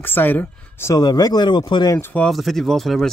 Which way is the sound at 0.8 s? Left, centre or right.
Left.